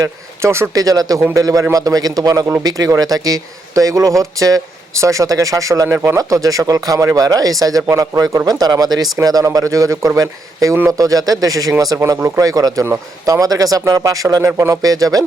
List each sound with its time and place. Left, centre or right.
0.0 s speech: right
0.7 s speech: right
8.4 s speech: right
11.9 s speech: right